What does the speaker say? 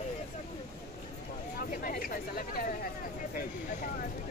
I'll get my head closer. Let me get my head closer. Okay.